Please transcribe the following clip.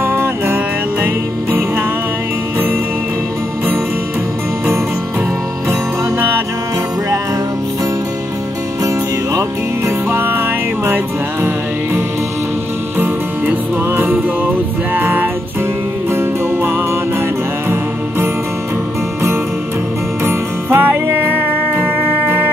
I lay behind. Another breath to occupy my time. This one goes out to the one I love. Fire.